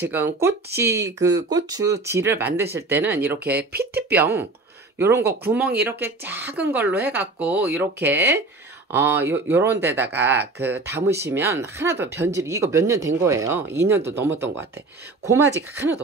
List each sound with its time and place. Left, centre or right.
0.0 s speech: centre